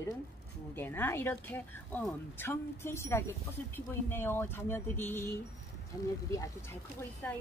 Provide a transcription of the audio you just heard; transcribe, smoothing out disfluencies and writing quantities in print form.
두 개나 이렇게 엄청 튼실하게 꽃을 피고 있네요. 자녀들이 아주 잘 크고 있어요.